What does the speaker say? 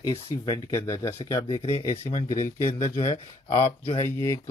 AC vent के अंदर। जैसे कि आप देख रहे हैं AC vent grill के अंदर जो है आप जो है ये।